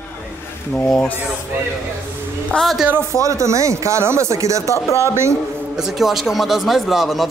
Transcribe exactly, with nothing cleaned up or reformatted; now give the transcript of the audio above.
Nossa. Ah, tem aerofólio também. Caramba, essa aqui deve tá braba, hein? Essa aqui eu acho que é uma das mais bravas.